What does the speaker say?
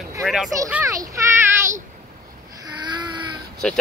Great outdoors. Say hi. Hi. Hi. Say